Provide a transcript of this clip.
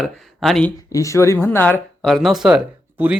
आणि ईश्वरी म्हणणार, अर्णव सर, पुरी.